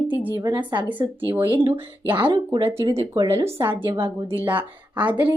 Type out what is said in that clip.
ರೀತಿ ಜೀವನ ಸಾಗಿಸುತ್ತೀವೋ ಎಂದು ಯಾರೂ ಕೂಡ ತಿಳಿದುಕೊಳ್ಳಲು ಸಾಧ್ಯವಾಗುವುದಿಲ್ಲ. ಆದರೆ.